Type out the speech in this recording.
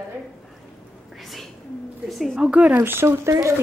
Oh good, I was so thirsty.